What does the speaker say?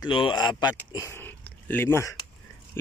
Tatlo, apat, lima.